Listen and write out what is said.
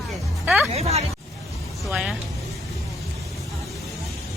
สวยนะ